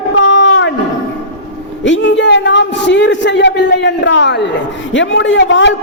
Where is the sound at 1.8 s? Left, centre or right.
Left.